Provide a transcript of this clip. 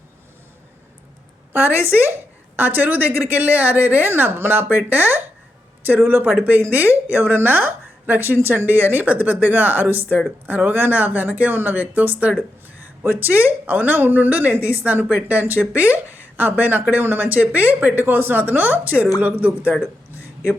పారేసి ఆ చెరువు దగ్గరికి వెళ్ళి, అరేరే నా పెట్టె చెరువులో పడిపోయింది, ఎవరన్నా రక్షించండి అని పెద్ద పెద్దగా అరుస్తాడు. అరవగానే ఆ వెనకే ఉన్న వ్యక్తి వస్తాడు. వచ్చి, అవునా, ఉండు నేను తీస్తాను పెట్టె అని చెప్పి ఆ అబ్బాయిని అక్కడే ఉండమని చెప్పి పెట్టె కోసం అతను చెరువులోకి దూకుతాడు.